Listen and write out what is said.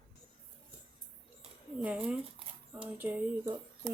네, 이제 이거.